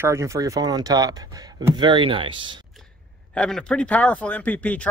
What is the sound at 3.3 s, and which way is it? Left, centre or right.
Speech, centre.